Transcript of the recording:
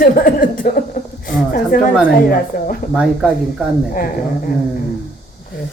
원도 3천만 원이 차이라서. 많이 까긴 깠네. 그죠? 예.